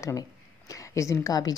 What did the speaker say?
में। इस दिन का भी।